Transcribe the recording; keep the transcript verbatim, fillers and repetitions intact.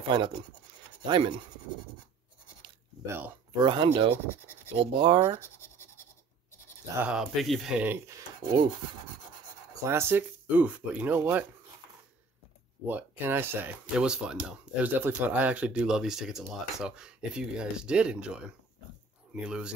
Find nothing. Diamond. Bell. For a hundo. Gold bar. Ah, piggy bank. Oof. Classic. Oof. But you know what? What can I say? It was fun, though. It was definitely fun. I actually do love these tickets a lot. So if you guys did enjoy me losing,